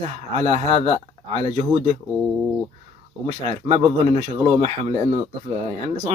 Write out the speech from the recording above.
على هذا، على جهوده، ومش عارف، ما بظن انه شغلوه معهم لأنه طفل يعني.